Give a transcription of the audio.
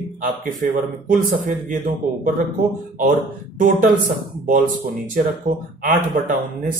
आपके फेवर में। कुल सफेद गेंदों को ऊपर रखो और टोटल बॉल्स को नीचे रखो। 8/19।